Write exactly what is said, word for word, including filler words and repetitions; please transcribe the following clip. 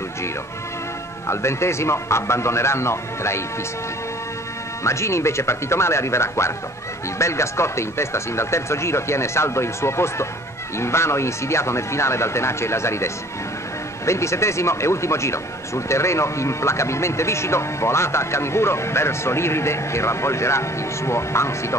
Giro. Al ventesimo abbandoneranno tra i fischi. Magini invece, partito male, arriverà quarto. Il belga Scott, in testa sin dal terzo giro, tiene saldo il suo posto, invano insidiato nel finale dal tenace Lazarides. Ventisettesimo e ultimo giro, sul terreno implacabilmente viscido, volata a canguro verso l'iride che ravvolgerà il suo ansito.